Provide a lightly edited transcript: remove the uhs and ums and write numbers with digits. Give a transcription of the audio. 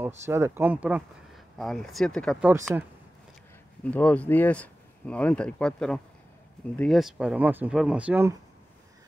O sea de compra al 714-210-9410 para más información.